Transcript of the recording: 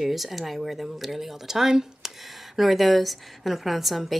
Shoes, and I wear them literally all the time. I'm gonna wear those. I'm gonna put on some